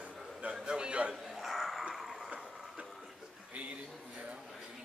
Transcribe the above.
No, we got it. Eating, yeah.